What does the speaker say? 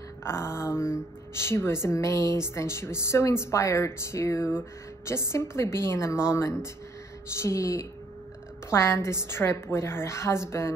She was amazed and she was so inspired to just simply be in the moment. She planned this trip with her husband.